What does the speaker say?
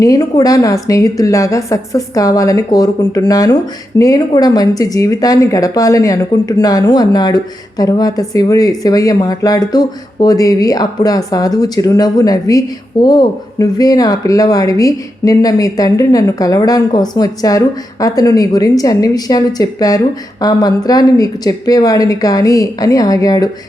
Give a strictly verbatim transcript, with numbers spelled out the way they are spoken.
నేను కూడా నా స్నేహితుల్లాగా సక్సెస్ కావాలని కోరుకుంటున్నాను. నేను కూడా మంచి జీవితాన్ని గడపాలని అనుకుంటున్నాను అన్నాడు. తరువాత శివుడి శివయ్య మాట్లాడుతూ, ఓ దేవి, అప్పుడు ఆ సాధువు చిరునవ్వు నవ్వి, ఓ నువ్వేనా ఆ పిల్లవాడివి? నిన్న మీ తండ్రి నన్ను కలవడం కోసం వచ్చారు. అతను నీ గురించి అన్ని విషయాలు చెప్పారు. ఆ మంత్రాన్ని నీకు చెప్పేవాడిని కానీ అని ఆగాడు.